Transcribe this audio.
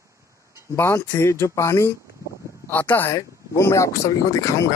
बांध से जो पानी आता है वो मैं आपको सभी को दिखाऊंगा।